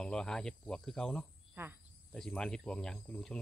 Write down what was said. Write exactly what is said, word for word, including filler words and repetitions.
องรอหาเห็ดปวกคือเก่าเนาะ ค่ะ แต่สิมันเห็ดปวกหยังคุณผู้ชม.